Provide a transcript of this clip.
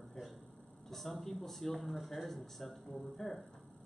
Repair. To some people, sealed and repair is an acceptable repair.